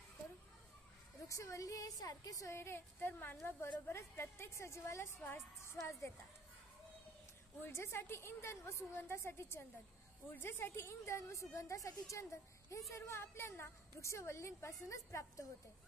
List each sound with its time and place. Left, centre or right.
1.3 s a woman's voice: left
3.9 s a woman's voice: left
5.2 s a woman's voice: left
5.8 s a woman's voice: left
7.6 s a woman's voice: left